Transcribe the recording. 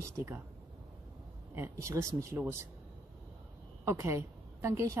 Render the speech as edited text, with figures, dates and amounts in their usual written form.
Wichtiger. Ich riss mich los. Okay, dann gehe ich.